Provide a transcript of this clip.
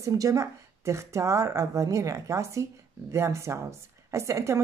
جمع تختار الضمير الانعكاسي themselves. هسه أنت.